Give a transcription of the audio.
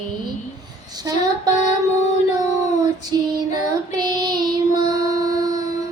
శాపమునోచిన ప్రేమ.